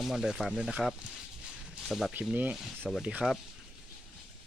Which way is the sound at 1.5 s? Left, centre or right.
Centre.